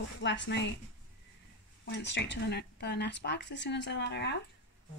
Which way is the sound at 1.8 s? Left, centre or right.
Left.